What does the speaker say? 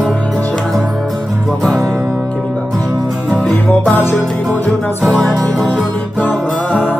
Comincia tua madre che mi bacia. Il primo bacio, il primo giorno a scuola, il primo giorno in prova.